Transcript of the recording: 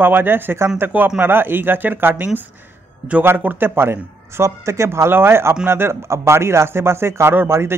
পাওয়া যায়, সেখান থেকেও আপনারা এই গাছের কাটিংস জোগাড় করতে পারেন। সব থেকে ভালো হয় আপনাদের বাড়ির আশেপাশে কারোর বাড়িতে।